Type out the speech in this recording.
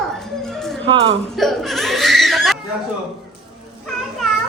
হ্যাঁ। আসো।